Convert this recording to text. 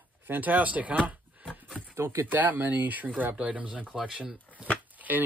Fantastic, huh? Don't get that many shrink-wrapped items in a collection.